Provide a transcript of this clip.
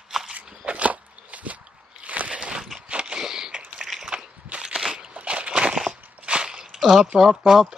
Up, up, up.